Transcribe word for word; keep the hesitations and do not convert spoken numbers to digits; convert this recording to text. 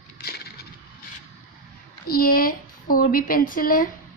ये four B pencil है।